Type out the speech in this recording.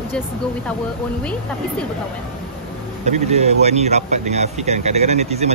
Just go with our own way, tapi still berkawan. Tapi bila Wani rapat dengan Afiq kan, kadang-kadang netizen.